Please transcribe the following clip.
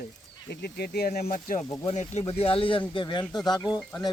એટલી ટેટી અને મરચો ભગવાન એટલી બધી આલી છે ને કે વેણ તો થાકો અને.